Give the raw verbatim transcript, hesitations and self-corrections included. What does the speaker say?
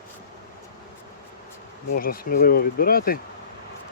Можна сміливо відбирати.